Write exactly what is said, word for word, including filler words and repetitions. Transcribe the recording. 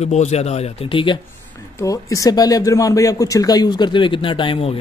बहुत ज़्यादा आ जाते हैं, ठीक है। तो इससे पहले अब्दुलरहमान भाई, आपको छिलका यूज़ करते हुए कितना टाइम हो गया?